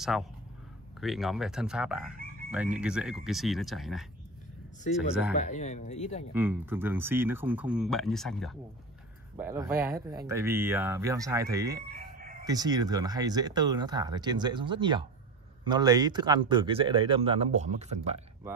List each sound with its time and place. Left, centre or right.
0.1 s speech: centre
5.3 s speech: left
6.3 s speech: centre
11.9 s crowing: right
12.4 s speech: centre